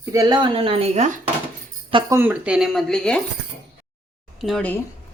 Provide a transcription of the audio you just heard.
ಇದೆಲ್ಲವನ್ನು ನಾನೀಗ ತಕ್ಕೊಂಡ್ಬಿಡ್ತೇನೆ ಮೊದಲಿಗೆ. ನೋಡಿ.